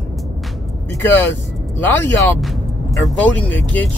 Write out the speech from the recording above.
Because a lot of y'all are voting against